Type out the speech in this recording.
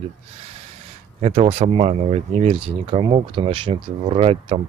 Это вас обманывает. Не верьте никому, кто начнет врать там.